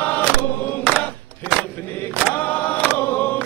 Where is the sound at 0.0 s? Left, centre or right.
Left.